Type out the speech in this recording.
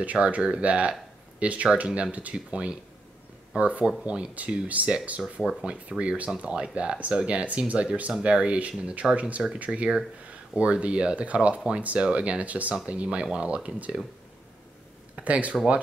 The charger that is charging them to 2 point or 4.26 or 4.3 or something like that. So again, it seems like there's some variation in the charging circuitry here or the cutoff point. So again, it's just something you might want to look into. Thanks for watching.